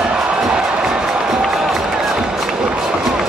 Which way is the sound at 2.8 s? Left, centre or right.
Centre.